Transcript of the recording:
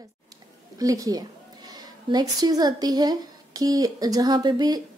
लिखिए। नेक्स्ट चीज आती है कि जहाँ पे भी।